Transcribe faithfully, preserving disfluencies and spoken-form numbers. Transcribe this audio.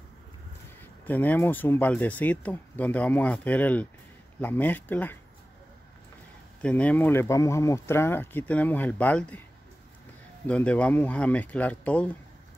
Tenemos un baldecito donde vamos a hacer el, la mezcla. Tenemos, les vamos a mostrar, aquí tenemos el balde donde vamos a mezclar todo.